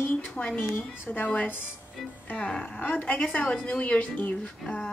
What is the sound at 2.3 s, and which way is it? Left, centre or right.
Speech, left.